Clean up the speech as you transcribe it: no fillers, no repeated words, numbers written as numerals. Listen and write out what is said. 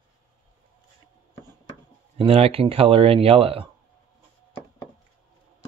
And then I can color in yellow.